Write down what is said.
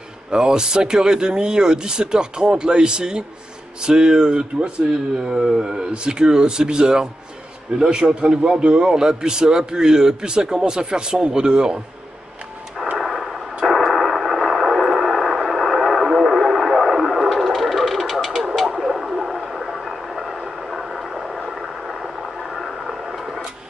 Alors 5h30, 17h30 là ici, c'est, tu vois, c'est que c'est bizarre. Et là, je suis en train de voir dehors, là, puis ça va, puis ça commence à faire sombre dehors.